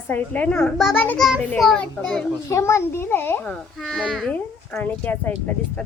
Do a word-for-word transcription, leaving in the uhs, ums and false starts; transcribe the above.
साईडला आहे ना तिकडे लेण्या आहेत बघा. हे मंदिर आहे. हा, मंदिर आणि त्या साईडला दिसतात.